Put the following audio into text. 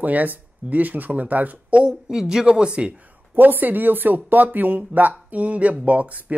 Conhece? Deixe nos comentários ou me diga você, qual seria o seu top 1 da In The Box?